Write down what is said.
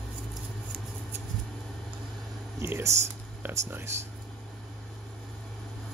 Yes, that's nice.